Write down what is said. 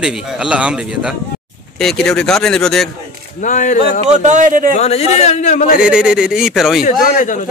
ݙیوی، اللہ عام ݙیوی ادا۔ اے کݙے اݙے گھر ݙیندے پیو دیگ؟ نہ، اے پھر ہوئی۔